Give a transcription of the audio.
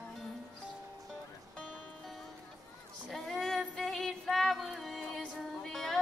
Cellophane flowers of.